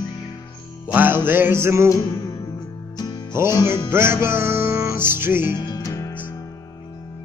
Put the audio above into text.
While there's a moon over Bourbon Street.